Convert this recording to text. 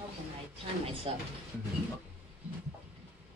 How can I time myself? Okay.